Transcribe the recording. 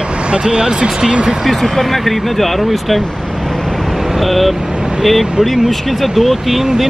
अच्छा यार, 1650 सुपर मैं ख़रीदने जा रहा हूँ इस टाइम। एक बड़ी मुश्किल से 2-3 दिन।